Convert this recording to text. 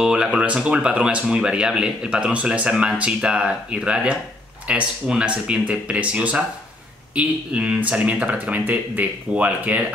La coloración como el patrón es muy variable, el patrón suele ser manchita y raya. Es una serpiente preciosa y se alimenta prácticamente de cualquier